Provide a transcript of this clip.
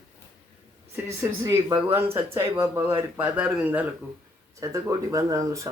శ్రీ శ్రీ శ్రీ భగవాన్ సత్యసాయి బాబా వారి పాదార విందాలకు శతకోటి వందనాలు.